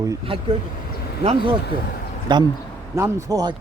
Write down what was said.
학교 남소학교. 남. 남소학교.